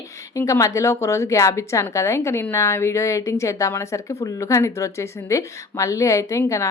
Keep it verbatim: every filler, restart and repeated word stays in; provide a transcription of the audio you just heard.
ఇంకా మధ్యలో ఒకరోజు గ్యాప్ ఇచ్చాను కదా, ఇంకా నిన్న వీడియో ఎడిటింగ్ చేద్దామనేసరికి ఫుల్గా నిద్ర వచ్చేసింది. మళ్ళీ అయితే ఇంకా.